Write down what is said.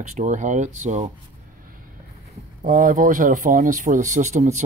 Next door had it, so I've always had a fondness for the system. It's